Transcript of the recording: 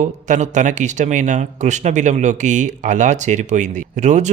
తను తనకి ఇష్టమైన కృష్ణబిలంలోకి అలా చేరిపోయింది. రోజు.